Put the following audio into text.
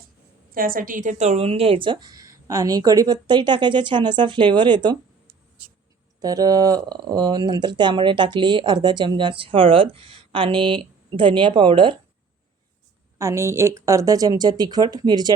त्यासाठी इथे तळून घ्यायचं आणि कढीपत्ताही टाकायचा, छान असा फ्लेवर येतो. तर नंतर त्यामुळे टाकली अर्धा चमचा हळद आणि धनिया पावडर आणि एक अर्धा चमचा तिखट मिरच्या.